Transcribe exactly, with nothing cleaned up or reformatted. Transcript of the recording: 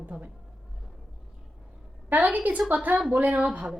মাধ্যমে। তার আগে কিছু কথা বলে নেওয়া ভালো।